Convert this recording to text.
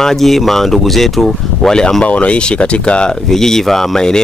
Maji mandugu zetu wale ambao wanaishi katika vijiji vya maeneo.